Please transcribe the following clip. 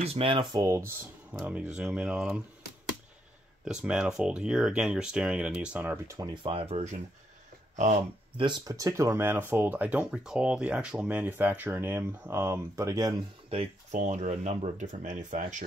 These manifolds, let me zoom in on them. This manifold here, again, you're staring at a Nissan RB25 version. This particular manifold, I don't recall the actual manufacturer name, but again, they fall under a number of different manufacturers.